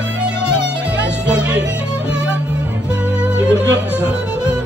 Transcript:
Γεια σου, Γιώργη. Και Γεωργιώτισσα.